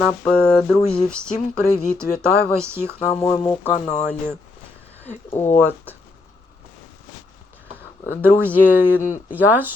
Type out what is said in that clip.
Друзі, всім привіт! Вітаю вас всіх на моєму каналі. От. Друзі, я ж.